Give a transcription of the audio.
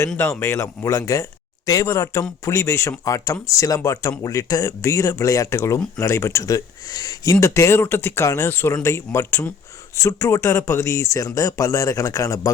செண்டா மேளம் முழங்க தேவராட்டம், புலிவேஷம் ஆட்டம், சிலம்பாட்டம் உள்ளிட்ட வீர விளையாட்டுகளும் நடைபெற்றது. இந்த தேரோட்டத்திற்கான சுரண்டை மற்றும் சுற்றுவட்டார பகுதியைச் சேர்ந்த பல்லாயிரக்கணக்கான